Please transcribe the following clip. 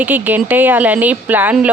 గెంటేయాలని ప్లాన్లో.